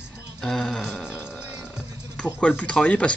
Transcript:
Pourquoi le plus travaillé? Parce